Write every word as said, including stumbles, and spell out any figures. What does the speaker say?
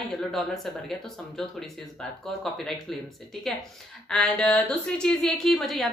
Yellow dollar से भर गया, तो समझो थोड़ी सी इस बात को, और कॉपीराइट क्लेम से, ठीक है। एंड uh, दूसरी चीज ये कि मुझे यहाँ।